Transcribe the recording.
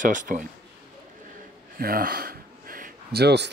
8. Jā. Dzelzs.